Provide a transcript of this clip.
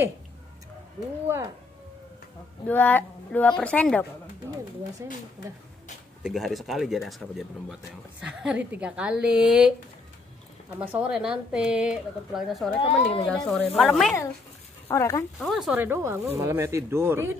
Dua. 2 per sendok. Iya, 2 sendok udah. 3 hari sekali jadi Aska aja belum buat yang. Sehari 3 kali. Sama sore nanti, takut pulangnya sore kan mending tinggal sore doang. Malamnya ora kan? Oh, sore doang. Malamnya tidur.